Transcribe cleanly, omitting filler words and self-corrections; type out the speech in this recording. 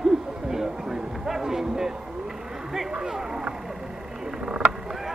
Yeah.